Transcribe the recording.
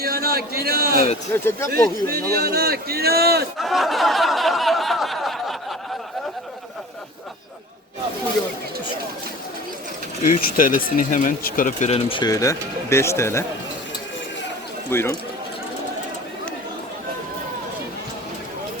Evet. Gerçekten kokuyor. 3 TL'sini hemen çıkarıp verelim şöyle. 5 TL. Buyurun.